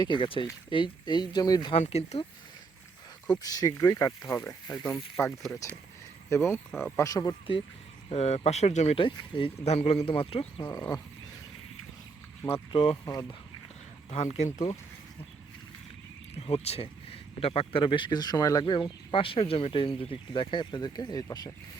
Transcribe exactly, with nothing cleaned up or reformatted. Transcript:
পেকে গেছে। এই এই এই জমির ধান কিন্তু খুব শীঘ্রই কাটতে হবে, একদম পাক ধরেছে। এবং পার্শ্ববর্তী পাশের জমিটাই এই ধানগুলো কিন্তু মাত্র মাত্র ধান কিন্তু হচ্ছে। এটা পাকতে আরও বেশ কিছু সময় লাগবে। এবং পাশের জমিটা যদি একটু দেখাই আপনাদেরকে, এই পাশে।